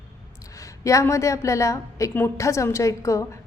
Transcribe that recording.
यामध्ये आपल्याला एक मोठा चमचा इतकं.